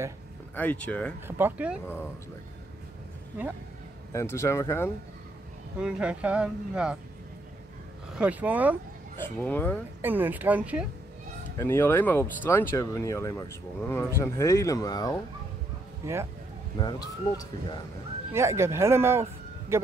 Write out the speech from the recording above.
Een eitje, hè? Gebakken. Oh, dat is lekker. Ja. En toen zijn we gaan? Toen zijn we gaan naar gezwommen. Gezwommen. In een strandje. En niet alleen maar op het strandje hebben we niet alleen maar gezwommen, maar we zijn helemaal naar het vlot gegaan. Hè? Ja, ik heb helemaal. Ik heb